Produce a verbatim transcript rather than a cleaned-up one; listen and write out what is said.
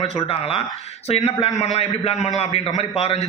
மாதிரி சொல்லிட்டாங்களாம். ஸோ என்ன பிளான் பண்ணலாம், எப்படி பிளான் பண்ணலாம் அப்படின்ற மாதிரி பாரஞ்சித்.